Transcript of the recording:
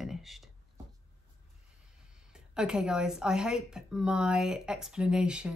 Finished. Okay guys, I hope my explanation